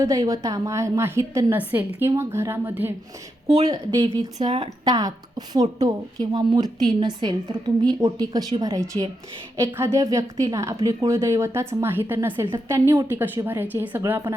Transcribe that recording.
दैवता माहीत नसेल किंवा घरामध्ये कुळदेवीचा टाक, फोटो किंवा मूर्ती नसेल तर तुम्ही ओटी कशी भरायची आहे? एखाद्या व्यक्तीला आपली कुळदैवताच माहीत नसेल तर त्यांनी ओटी कशी भरायची, हे सगळं आपण.